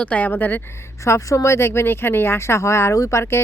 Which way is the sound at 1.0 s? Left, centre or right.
Left.